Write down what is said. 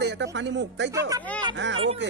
একটা ফানি মুখ, তাই তো? হ্যাঁ, ওকে।